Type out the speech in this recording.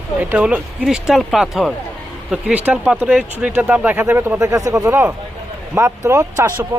এটা হলো ক্রিস্টাল পাথর। তো ক্রিস্টাল পাথরের চুড়িটার দাম রাখা যাবে তোমাদের কাছে কত না? মাত্র 450।